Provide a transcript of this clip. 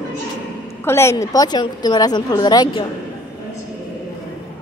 Kolejny pociąg, tym razem Polregio.